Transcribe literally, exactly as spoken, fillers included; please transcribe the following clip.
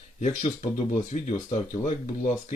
Якщо сподобалось відео, ставте лайк, будь ласка.